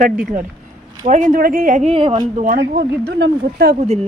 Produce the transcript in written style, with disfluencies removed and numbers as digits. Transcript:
ಕಡ್ಡಿ ನೋಡಿ, ಒಳಗಿಂದ ಒಳಗೆ ಹೇಗೆ ಒಂದು ಒಣಗಿ ಹೋಗಿದ್ದು ನಮ್ಗೆ ಗೊತ್ತಾಗೋದಿಲ್ಲ.